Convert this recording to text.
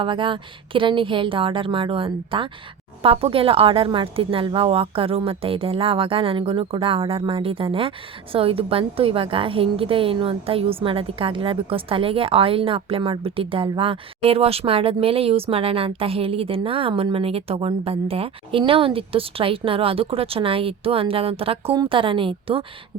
ಆವಾಗ ಕಿರಣಿಗೆ ಹೇಳ್ದೆ ಆರ್ಡರ್ ಮಾಡು ಅಂತ. ಪಾಪುಗೆಲ್ಲ ಆರ್ಡರ್ ಮಾಡ್ತಿದ್ನಲ್ವ ವಾಕರು ಮತ್ತು ಇದೆಲ್ಲ, ಆವಾಗ ನನಗೂ ಕೂಡ ಆರ್ಡರ್ ಮಾಡಿದ್ದಾನೆ. ಸೊ ಇದು ಬಂತು ಇವಾಗ, ಹೆಂಗಿದೆ ಏನು ಅಂತ ಯೂಸ್ ಮಾಡೋದಕ್ಕಾಗಲಿಲ್ಲ, because ತಲೆಗೆ ಆಯಿಲ್ನ ಅಪ್ಲೈ ಮಾಡಿಬಿಟ್ಟಿದ್ದೆ ಅಲ್ವಾ. ಹೇರ್ ವಾಶ್ ಮಾಡಿದ್ಮೇಲೆ ಯೂಸ್ ಮಾಡೋಣ ಅಂತ ಹೇಳಿ ಇದನ್ನು ಅಮ್ಮನ ಮನೆಗೆ ತೊಗೊಂಡು ಬಂದೆ. ಇನ್ನೂ ಒಂದಿತ್ತು ಸ್ಟ್ರೈಟ್ನರು, ಅದು ಕೂಡ ಚೆನ್ನಾಗಿತ್ತು. ಅಂದರೆ ಅದೊಂಥರ ಕುಮ್ ಥರನೇ ಇತ್ತು.